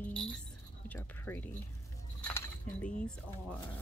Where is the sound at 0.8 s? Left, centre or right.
Centre.